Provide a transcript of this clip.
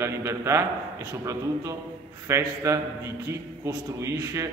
Libertà e soprattutto festa di chi costruisce.